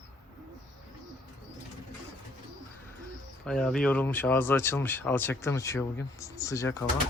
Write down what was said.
Bayağı bir yorulmuş, ağzı açılmış. Alçaktan uçuyor bugün. Sıcak hava.